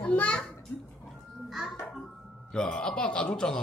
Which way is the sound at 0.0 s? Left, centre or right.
Left.